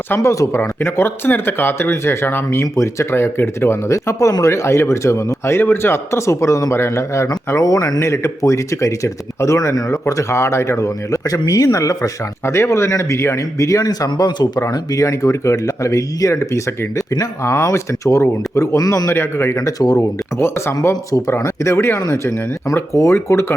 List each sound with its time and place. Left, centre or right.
0.2 s speech: left
7.5 s speech: left
14.7 s speech: left
19.5 s speech: left
21.2 s speech: left